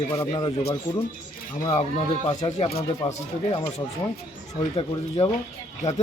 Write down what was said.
এবার আপনারা জোগাড় করুন, আমরা আপনাদের পাশে আছি, আপনাদের পাশে থেকে আমরা সবসময় সহযোগিতা করে যাব যাতে।